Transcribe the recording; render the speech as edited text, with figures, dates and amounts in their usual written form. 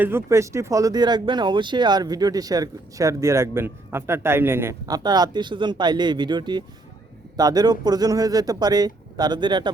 Facebook পেজটি follow দিয়ে রাখবেন অবশ্যই, আর ভিডিওটি শেয়ার শেয়ার দিয়ে রাখবেন আপনার টাইমলাইনে। আপনার আত্মীয় স্বজন পাইলে এই ভিডিওটি তাদেরও প্রয়োজন হয়ে যেতে পারে, তাদের একটা।